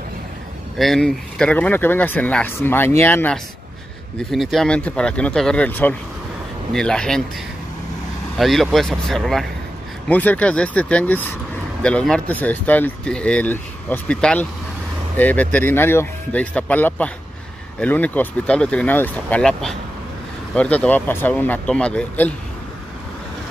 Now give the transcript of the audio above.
Te recomiendo que vengas en las mañanas, definitivamente, para que no te agarre el sol ni la gente. Allí lo puedes observar. Muy cerca de este tianguis de los martes está el hospital veterinario de Iztapalapa, el único hospital veterinario de Iztapalapa. Ahorita te voy a pasar una toma de él.